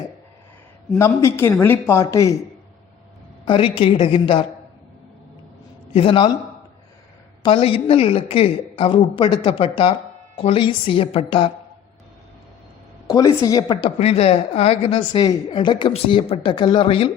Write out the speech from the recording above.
நம்பிக்கையின் வெளிப்பாட்டை அறிக்கையிடுகின்றார். இதனால் பல இன்னல்களுக்கு அவர் உட்படுத்தப்பட்டார், கொலை செய்யப்பட்டார். கொலை செய்யப்பட்ட புனித ஆக்னஸை அடக்கம் செய்யப்பட்ட கல்லறையில்.